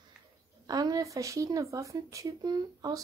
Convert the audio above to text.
Angle verschiedene Waffentypen aus.